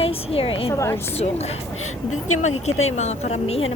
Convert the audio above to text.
Guys, here in Old Souk. Dito yung makikita yung mga karamihan.